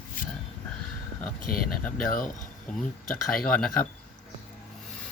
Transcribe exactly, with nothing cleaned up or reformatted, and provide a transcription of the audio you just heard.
โอเคนะครับ เดี๋ยวผมจะไขก่อนนะครับ